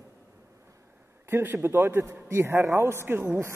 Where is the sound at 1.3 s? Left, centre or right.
Right.